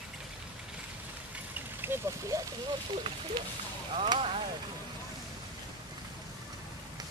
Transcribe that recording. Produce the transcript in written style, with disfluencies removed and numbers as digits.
មានពពាចំនួនទូចទៀត អូអើ។